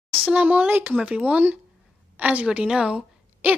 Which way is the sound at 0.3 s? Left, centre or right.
Right.